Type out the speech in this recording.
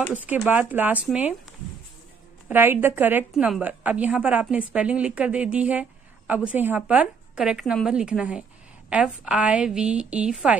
और उसके बाद लास्ट में write the correct number. अब यहाँ पर आपने स्पेलिंग लिख कर दे दी है, अब उसे यहाँ पर करेक्ट नंबर लिखना है, FIVE 5।